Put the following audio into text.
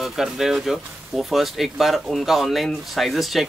कर रहे हो जो, वो फर्स्ट एक बार उनका online sizes check.